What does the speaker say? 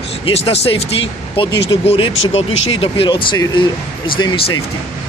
Jest na safety, podnieś do góry, przygotuj się i dopiero zdejmij safety.